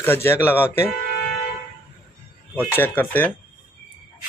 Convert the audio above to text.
इसका जैक लगा के और चेक करते हैं।